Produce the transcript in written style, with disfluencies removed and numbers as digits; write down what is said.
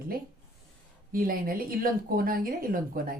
ಇಲ್ಲಿ ಈ ಲೈನಲ್ಲಿ ಇಲ್ಲೊಂದು ಕೋನ ಆಗಿದೆ, ಇಲ್ಲೊಂದು ಕೋನ ಆಗಿದೆ.